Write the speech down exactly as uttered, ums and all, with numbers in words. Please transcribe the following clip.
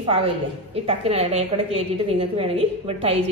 ഭാഗമില്ലേ, ഈ ടക്കിന് ഇടയിൽ കൂടെ കയറ്റിയിട്ട് നിങ്ങൾക്ക് വേണമെങ്കിൽ ഇവിടെ ടൈ.